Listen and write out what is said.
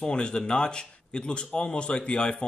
Phone is the notch. It looks almost like the iPhone.